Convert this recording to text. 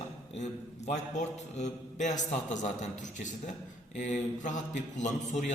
Whiteboard beyaz tahta zaten Türkçesi de. Rahat bir kullanım, soru.